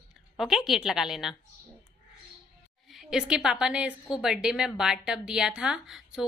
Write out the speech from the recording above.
Okay, gate लगा लेना। इसके पापा ने इसको बर्थडे में बाथ टब दिया था, सो।